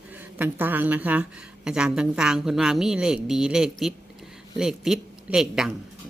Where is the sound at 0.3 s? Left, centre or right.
Centre.